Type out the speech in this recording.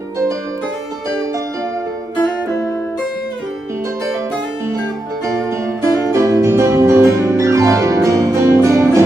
(no speech)